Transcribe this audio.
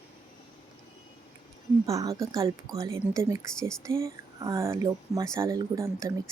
బాగా కలుపుకోవాలి. ఎంత మిక్స్ చేస్తే ఆ మసాలాలు కూడా అంత మిక్స్.